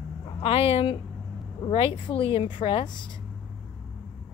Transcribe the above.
I am rightfully impressed.